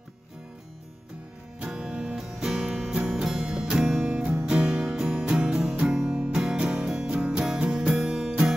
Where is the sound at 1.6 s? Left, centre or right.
Centre.